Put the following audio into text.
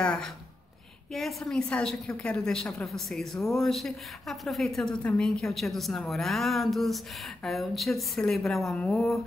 E é essa mensagem que eu quero deixar para vocês hoje, aproveitando também que é o Dia dos Namorados, é o dia de celebrar o amor.